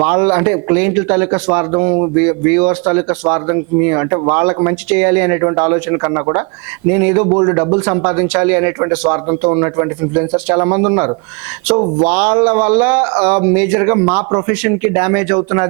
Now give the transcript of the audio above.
వాళ్ళ అంటే క్లయింట్ల తాలూకా స్వార్థం, వ్యూవర్స్ తాలూకా స్వార్థం, అంటే వాళ్ళకి మంచి చేయాలి అనేటువంటి ఆలోచన కన్నా కూడా నేను ఏదో బోల్డ్ డబ్బులు సంపాదించాలి అనేటువంటి స్వార్థంతో ఉన్నటువంటి ఇన్ఫ్లుయెన్సర్స్ చాలా మంది ఉన్నారు. సో వాళ్ళ వల్ల మేజర్గా మా ప్రొఫెషన్కి డ్యామేజ్ అవుతున్నది.